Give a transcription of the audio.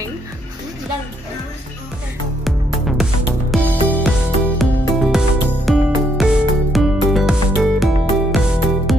Done.